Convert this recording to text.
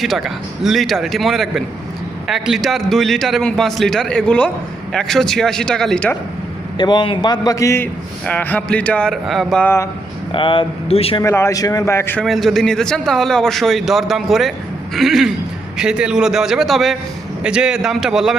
টাকা লিটার, এটি মনে রাখবেন। 1 লিটার, 2 লিটার এবং 5 লিটার এগুলো 186 টাকা লিটার। এবং বাদ বাকি হাফ লিটার বা 200 ml, 250 ml বা 100 ml যদি নিতে চান তাহলে অবশ্যই দরদাম করে সেই তেলগুলো দেওয়া যাবে। তবে এই যে দামটা বললাম।